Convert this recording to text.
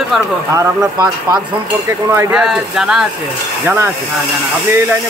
পারবো। আর আপনার পাগ সম্পর্কে কোনো আইডিয়া আছে? জানা আছে। জানা আছে? হ্যাঁ, জানা। আপনি এই লাইনে।